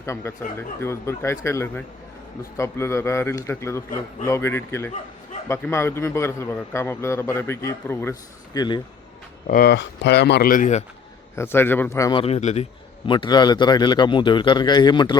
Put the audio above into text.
कामकाज चाललंय. दिवसभर काहीच केलं नाही, नुसतं आपलं जरा रील्स टाकलं, नुसतं ब्लॉग एडिट केले. बाकी मागं तुम्ही बघत असाल बघा, काम आपलं जरा बऱ्यापैकी प्रोग्रेस केली. फळ्या मारल्या ती, ह्या ह्या साईडच्या पण फळ्या मारून घेतल्या ती. मटेरियल आलं तर राहिलेलं काम उद्या होईल, कारण काय हे मटेरियल.